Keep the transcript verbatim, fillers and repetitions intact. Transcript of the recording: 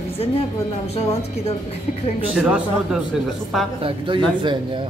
Widzenia, bo nam żołądki do kręgosłupa. Przyrosną do kręgosłupa. Tak, do No i- jedzenia.